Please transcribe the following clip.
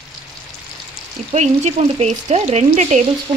இப்போ இஞ்சி பூண்டு பேஸ்ட்டை 2 டேபிள் ஸ்பூன்.